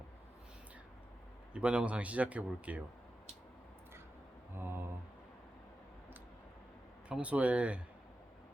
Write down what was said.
이번 영상 시작해 볼게요. 평소에